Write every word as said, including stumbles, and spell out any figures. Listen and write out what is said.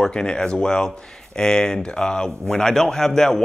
In it as well. And uh, when I don't have that